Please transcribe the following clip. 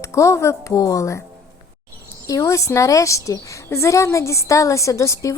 Квіткове поле. І ось нарешті Зоряна дісталася до співу.